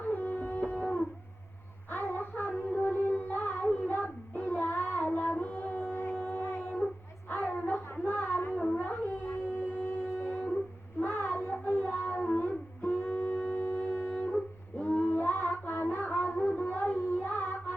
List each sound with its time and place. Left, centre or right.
0.1 s a sound: left
0.8 s music: left
1.9 s child singing: left
5.3 s music: left
6.3 s a sound: left
11.0 s child singing: left
13.5 s music: left
14.1 s music: centre
14.8 s child singing: left